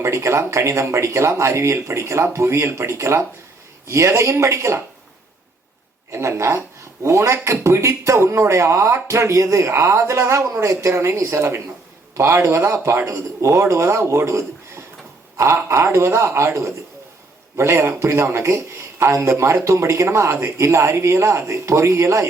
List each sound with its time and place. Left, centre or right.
0.0 s a man's voice: right
6.1 s a man's voice: right